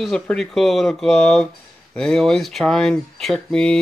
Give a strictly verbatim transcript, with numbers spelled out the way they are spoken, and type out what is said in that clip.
This is a pretty cool little glove. They always try and trick me.